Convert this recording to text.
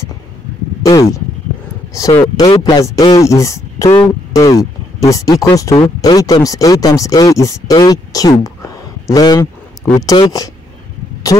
A. So A plus A is 2A is equals to A times A times A is A cube. Then we take 2.